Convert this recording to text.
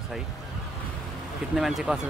है। खिच्ने मान्छे कसो।